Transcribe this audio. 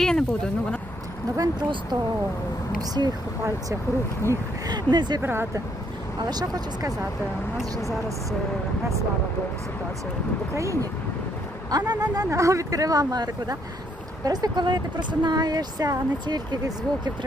Я не буду, ну вона новин просто на всіх пальцях рук, ніг не зібрати. Але що хочу сказати, у нас вже зараз не слава Богу, ситуація в Україні. А на-на-на-на, відкрила Америку, да? Просто коли ти просинаєшся не тільки від звуків.